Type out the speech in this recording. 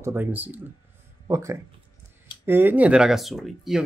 Da Imsil. Ok. E niente ragazzuoli, io